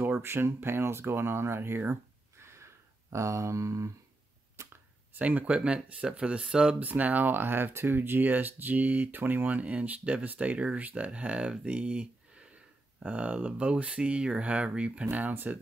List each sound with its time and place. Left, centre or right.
0.2 s speech: right
2.4 s a sound: right
5.1 s speech: right
6.8 s speech: right
15.0 s speech: right